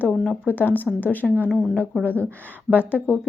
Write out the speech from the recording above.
ఉన్నప్పుడు తాను సంతోషంగానూ ఉండకూడదు. భర్త.